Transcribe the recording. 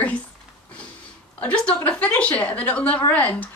I'm just not going to finish it and then it'll never end.